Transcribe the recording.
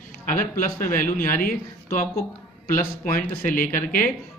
अगर प्लस पे वैल्यू नहीं आ रही है तो आपको प्लस पॉइंट से लेकर के